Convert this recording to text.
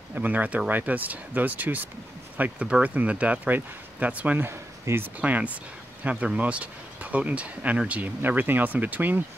And when they're at their ripest, those two, like the birth and the death, right? That's when these plants have their most potent energy. Everything else in between,